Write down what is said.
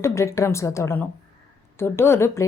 Bread க்ரம்ஸில் தொடணும். தொட்டு ஒரு plate.